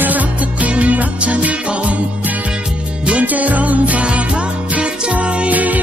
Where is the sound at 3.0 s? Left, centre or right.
Right.